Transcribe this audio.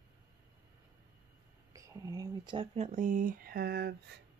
Okay, we definitely have